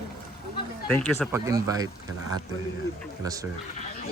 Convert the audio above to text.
Thank you sa pag-invite kala ate, kala sir.